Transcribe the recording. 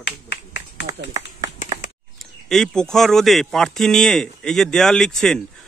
এই প্রখর রোদে প্রার্থী নিয়ে এই যে দেয়াল লিখছেন,